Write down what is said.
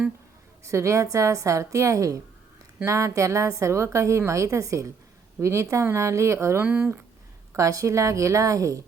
सूर्याचा सारथी आहे ना, त्याला सर्व काही माहीत असेल. विनिता म्हणाली, अरुण काशीला गेला आहे.